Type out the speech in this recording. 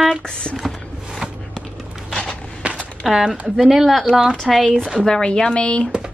Bags. Vanilla lattes, very yummy.